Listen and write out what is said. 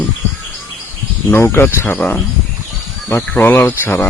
নৌকা ছাড়া বা ট্রলার ছাড়া।